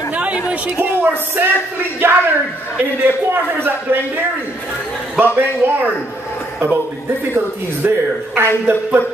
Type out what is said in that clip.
Who were safely gathered in their quarters at Glendairy, but being warned about the difficulties there and the